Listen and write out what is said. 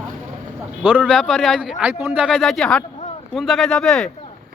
গরুর ব্যাপারে আজ কোন জায়গায় যাচ্ছে হাট, কোন জায়গায় যাবে?